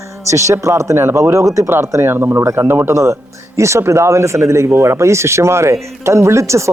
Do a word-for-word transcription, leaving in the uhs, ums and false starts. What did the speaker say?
ശിഷ്യപ്രാർത്ഥനയാണ്, പൗരോഹിത്യ പ്രാർത്ഥനയാണ് നമ്മളിവിടെ കണ്ടുമുട്ടുന്നത്. ഈശോ പിതാവിന്റെ സന്നിധിയിലേക്ക് പോവുകയാണ്. അപ്പൊ ഈ ശിഷ്യന്മാരെ താൻ വിളിച്ച്.